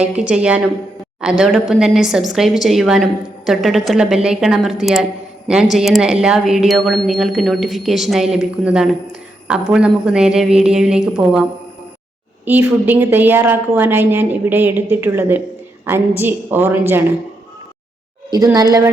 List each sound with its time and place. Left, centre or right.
0.0 s speech: centre
12.5 s a woman's voice: centre
18.3 s a woman's voice: centre